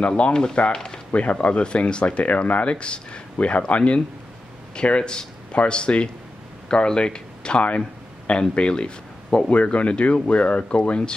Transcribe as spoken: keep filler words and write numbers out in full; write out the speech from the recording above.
And along with that, we have other things like the aromatics. We have onion, carrots, parsley, garlic, thyme, and bay leaf. What we're going to do, we are going to